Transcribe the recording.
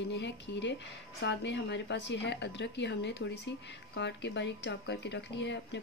लेने हैं खीरे। साथ में हमारे पास ये है अदरक, ये हमने थोड़ी सी काट के बारीक चाप करके रख ली है अपने।